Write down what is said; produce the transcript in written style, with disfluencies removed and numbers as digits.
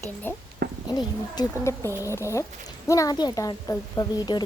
എന്റെ യൂട്യൂബിന്റെ പേര് ഞാൻ ആദ്യമായിട്ടാണ് കേട്ടോ ഇപ്പോൾ വീഡിയോ.